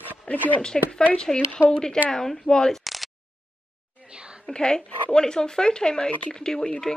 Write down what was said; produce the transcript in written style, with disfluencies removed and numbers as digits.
And if you want to take a photo, you hold it down while it's... Okay, but when it's on photo mode, you can do what you're doing.